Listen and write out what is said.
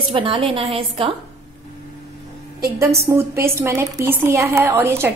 बना लेना है इसका। एकदम स्मूथ पेस्ट मैंने पीस लिया है और ये चटनी।